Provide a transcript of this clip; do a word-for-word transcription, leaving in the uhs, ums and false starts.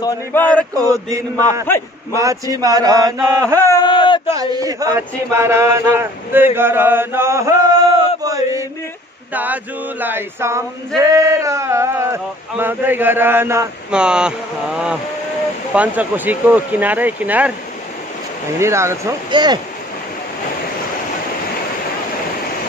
शनिबारको दिनमा माछी मारन दाइ, माछी मारन गर न बहिनी दाजुलाई सम्झेर माउँदै गर न। पञ्चकोशीको किनारै किनार हिँडिरहेको छौँ। ए।